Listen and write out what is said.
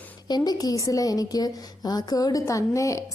എന്റെ കേസിൽ എനിക്ക് കേർഡ് തന്നെ.